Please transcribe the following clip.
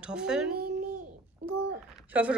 Kartoffeln. Ich hoffe,